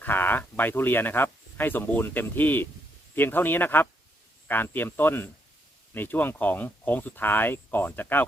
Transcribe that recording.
ขาใบทุเรียนนะครับ ให้สมบูรณ์เต็มที่เพียงเท่านี้นะครับ การเตรียมต้น ในช่วงของโค้งสุดท้ายก่อนจะก้าว